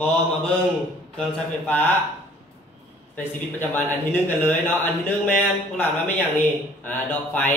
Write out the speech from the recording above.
ກໍມາເບິ່ງເຄື່ອງໃຊ້ໄຟຟ້າໃນຊີວິດປະຈຳວັນອັນທີໜຶ່ງກັນເລີຍເນາະ. ອັນທີໜຶ່ງແມ່ນ ພວກຫຼານວ່າແມ່ນຫຍັງນີ້? ດອກໄຟ